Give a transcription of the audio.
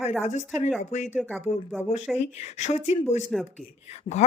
হয় রাজস্থানের অপহৃত কাপড় ব্যবসায়ী সচিন বৈষ্ণবকে।